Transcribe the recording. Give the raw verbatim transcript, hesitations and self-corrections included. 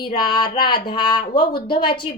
मीरा, राधा व उद्धवाची.